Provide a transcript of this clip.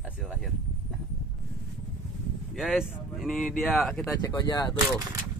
Hasil akhir. Guys, ini dia, kita cek aja tuh.